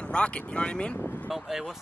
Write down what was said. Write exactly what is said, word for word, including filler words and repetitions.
Rocket, you know what I mean? Um, hey, what's